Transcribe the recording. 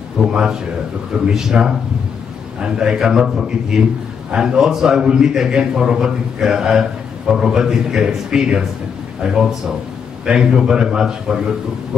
Too much, Dr. Mishra, and I cannot forget him. And also I will meet again for robotic experience. I hope so. Thank you very much for your.